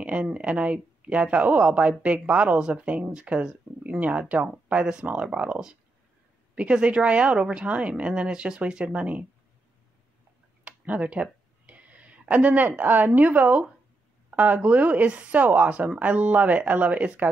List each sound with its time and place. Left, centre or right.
0.0 s speech: centre
10.6 s a sound: right
12.8 s speech: right